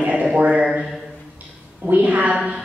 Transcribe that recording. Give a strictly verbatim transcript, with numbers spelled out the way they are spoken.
At the border. We have